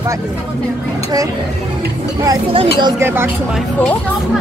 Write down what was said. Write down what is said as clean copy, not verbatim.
Okay. All right, so let me just get back to my phone.